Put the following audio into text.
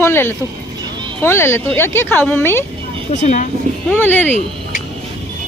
Phone ले ले तू, फोन ले ले तू। या क्या खाओ मम्मी? कुछ ना। मुंह में ले रही।